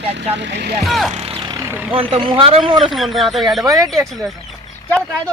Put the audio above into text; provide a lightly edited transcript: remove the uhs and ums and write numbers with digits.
Tax ચાલુ થઈ ગયા. મન તો મુહારો મોરસ, મન તો આ તો હેડવાય ટેક્સ લેશે. ચાલ, કાયદો.